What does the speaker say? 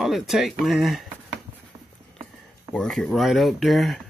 All it take, man. Work it right up there.